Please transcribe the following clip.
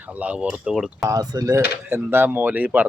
അള്ളാഹു പുറത്ത് കൊടുക്കും. ക്ലാസ്സിൽ എന്താ മൗലവി?